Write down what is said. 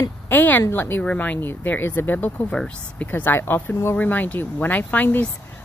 And let me remind you, there is a biblical verse, because I often will remind you when I find these